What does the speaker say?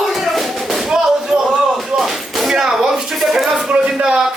좋아, 좋아, 좋아, 좋아. 동민아, 원투 칠 때 밸런스 무너진다.